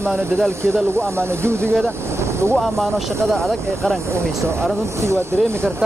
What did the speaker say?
Ammaano dadaalkeeda, lagu ammaano juhdigeeda, lagu ammaano shaqada adag ee qaranka u hayso. Runtii waa dareemi kartaa.